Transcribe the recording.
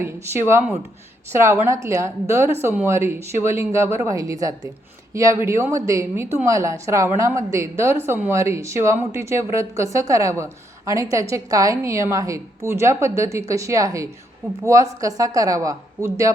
शिवामूठ श्रावणातल्या दर सोमवारी शिवलिंगावर वाहिली जाते. या व्हिडिओमध्ये मी तुम्हाला श्रावणामध्ये दर सोमवारी शिवामुठीचे व्रत कसं करावं आणि त्याचे काय नियम आहेत, पूजा पद्धती कशी आहे, उपवास कसा करावा, उद्या.